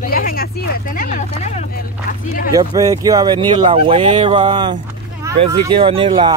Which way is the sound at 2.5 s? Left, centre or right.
Centre.